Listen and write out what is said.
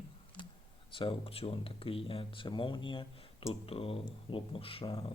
Це аукціон такий, це молнія. Тут лопнувша.